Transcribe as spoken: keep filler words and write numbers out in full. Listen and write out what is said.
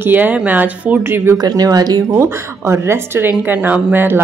किया है। मैं आज फूड रिव्यू करने वाली हूँ और रेस्टोरेंट का नाम मैं।